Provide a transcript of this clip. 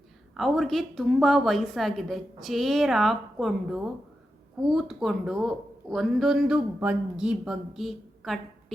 ಅವ್ರಿಗೆ ತುಂಬ ವಯಸ್ಸಾಗಿದೆ. ಚೇರ್ ಹಾಕ್ಕೊಂಡು ಕೂತ್ಕೊಂಡು ಒಂದೊಂದು ಬಗ್ಗಿ ಬಗ್ಗಿ ಕಟ್ಟಿ.